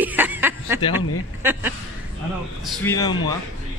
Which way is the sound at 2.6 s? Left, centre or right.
Centre.